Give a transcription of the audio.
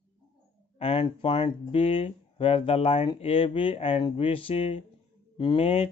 and point B where the line AB and BC meet.